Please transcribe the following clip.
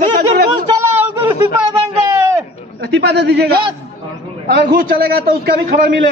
घूस चला उसको इस्तीफा देंगे, इस्तीफा दे दीजिएगा। अगर घूस चलेगा तो उसका भी खबर मिलेगा।